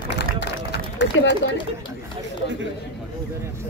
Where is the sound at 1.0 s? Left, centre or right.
Left.